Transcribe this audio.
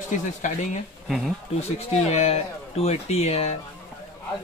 60 से स्टार्टिंग है, 260 है, 280 है।